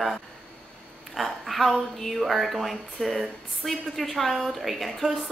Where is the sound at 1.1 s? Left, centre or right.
Centre.